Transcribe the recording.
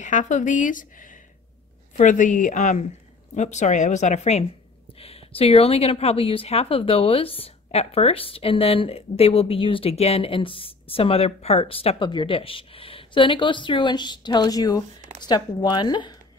Half of these for the, oops, sorry, I was out of frame. So you're only going to probably use half of those at first, and then they will be used again in some other part, step of your dish. So then it goes through and tells you step one.